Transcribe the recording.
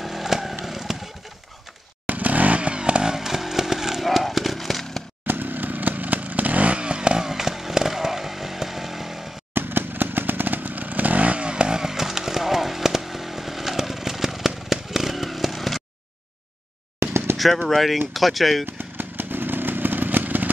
Trevor riding, clutch out.